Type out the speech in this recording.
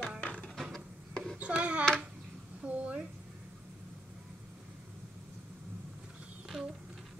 So I have 4. So.